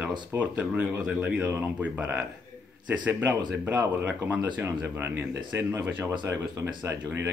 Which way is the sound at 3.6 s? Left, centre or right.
Right.